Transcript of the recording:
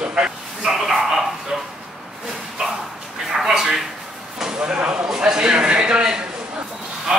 还上不打啊，走，打，给拿挂水。来，谁？教练。好。